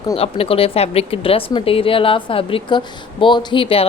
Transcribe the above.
اپنے کولے fabric dress material آ۔ فیبرک بہت ہی پیارا۔